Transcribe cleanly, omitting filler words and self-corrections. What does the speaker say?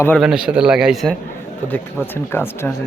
Cover ভ্যানের সাথে লাগাইছে। তো দেখতে পাচ্ছেন কাজটা।